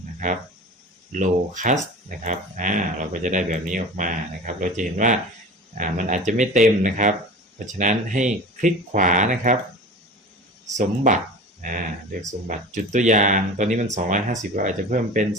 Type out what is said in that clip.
นะครับ locus นะครับเราก็จะได้แบบนี้ออกมานะครับ เราจะเห็นว่ามันอาจจะไม่เต็มนะครับ เพราะฉะนั้นให้คลิกขวานะครับ สมบัติเลือกสมบัติจุดตัวอย่าง ตอนนี้มัน 250เราอาจจะเพิ่มเป็น